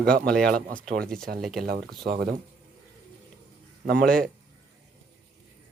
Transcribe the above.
Malayalam astrology ചാനലിലേക്ക് എല്ലാവർക്കും സ്വാഗതം. നമ്മൾ